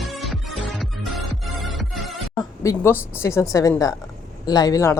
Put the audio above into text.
Big boss season 7-ന്റെ ലൈവിൽ.